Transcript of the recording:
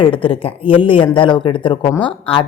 எடுத்திருக்கேன். எள்ளு எந்த அளவுக்கு எடுத்திருக்கோமோ.